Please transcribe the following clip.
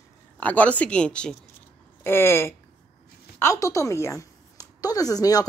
Agora é o seguinte, autotomia. Todas as minhocas